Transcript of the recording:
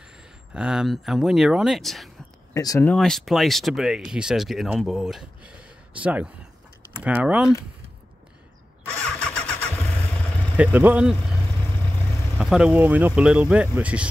And when you're on it, it's a nice place to be, he says, getting on board. So, power on, hit the button. I've had her warming up a little bit, but she's